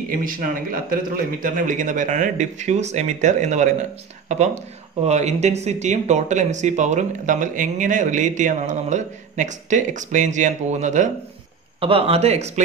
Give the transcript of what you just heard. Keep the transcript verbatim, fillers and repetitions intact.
Emission ആണെങ്കിൽ അത്തരത്തിലുള്ള എമിറ്ററിനെ വിളിക്കുന്ന പേരാണ് ഡിഫ്യൂസ് എമിറ്റർ എന്ന് പറയുന്നത്. അപ്പം ഇൻറ്റൻസിറ്റിയും ടോട്ടൽ എമിസീവ് പവറും തമ്മിൽ എങ്ങനെ റിലേറ്റ് ചെയ്യാന്നാണ് നമ്മൾ നെക്സ്റ്റ് എക്സ്പ്ലെയിൻ ചെയ്യാൻ പോകുന്നത്. അപ്പോൾ അത് എക്സ്പ്ലെയിൻ.